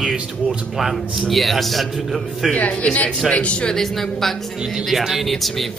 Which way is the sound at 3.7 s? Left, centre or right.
Centre.